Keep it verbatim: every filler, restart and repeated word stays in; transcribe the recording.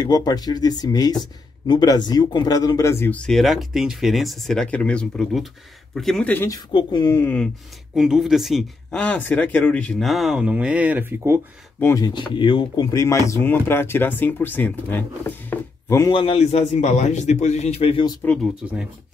Chegou a partir desse mês no Brasil, comprada no Brasil. Será que tem diferença? Será que era o mesmo produto? Porque muita gente ficou com, com dúvida assim, ah, será que era original? Não era? Ficou? Bom, gente, eu comprei mais uma para tirar cem por cento, né? Vamos analisar as embalagens, depois a gente vai ver os produtos, né?